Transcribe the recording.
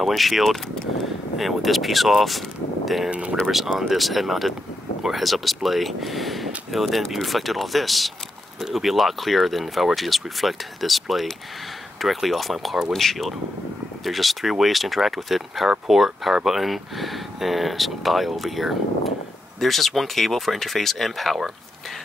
Windshield, and with this piece off, then whatever's on this head-mounted or heads-up display, it will then be reflected off this. It will be a lot clearer than if I were to just reflect the display directly off my car windshield. There's just three ways to interact with it: power port, power button, and some dial over here. There's just one cable for interface and power.